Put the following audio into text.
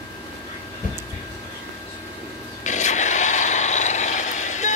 (no speech)